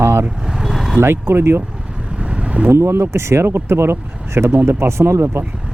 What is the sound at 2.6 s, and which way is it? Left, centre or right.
Speech, right.